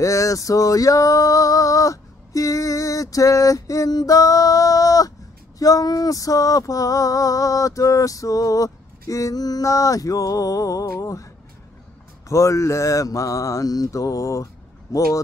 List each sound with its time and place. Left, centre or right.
0.0 s a sound: left
11.0 s mantra: left
12.3 s mantra: left